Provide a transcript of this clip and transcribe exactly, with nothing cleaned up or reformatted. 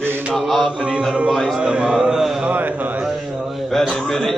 ना आखिरी हरबा इस्तेमाल। पहले मेरे।